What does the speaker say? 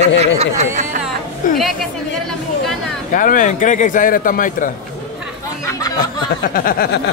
¿Cree que se exagera la mexicana? Carmen, ¿cree que exagera esta maestra?